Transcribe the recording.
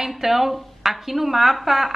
Então, aqui no mapa,